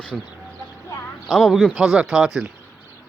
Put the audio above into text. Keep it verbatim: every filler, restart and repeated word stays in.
Ama bugün pazar, tatil.